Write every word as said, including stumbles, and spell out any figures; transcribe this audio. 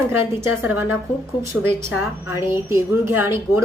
संक्रांतीच्या सर्वांना खूप खूप शुभेच्छा आणि तिळगुळ घ्या आणि गोड.